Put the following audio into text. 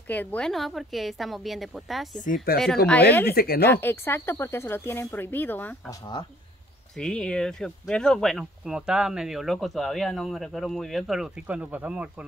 Que es bueno, ¿ah? Porque estamos bien de potasio. Sí, pero así como él dice que no. Exacto, porque se lo tienen prohibido, ¿ah? Ajá. Sí, eso, bueno, como estaba medio loco todavía, no me recuerdo muy bien, pero sí cuando pasamos con